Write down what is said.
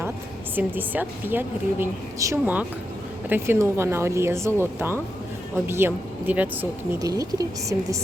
75 гривень. Чумак, рафінована олія золота, об'єм 900 мл, 70.